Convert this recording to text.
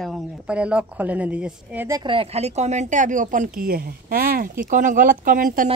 होंगे। पहले लॉक खोल लेने दीजिए। ये देख रहे हैं, खाली कमेंट अभी ओपन किए हैं कि कोनो गलत कमेंट तो।